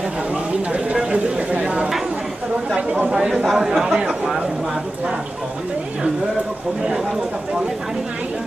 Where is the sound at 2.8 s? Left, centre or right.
Right.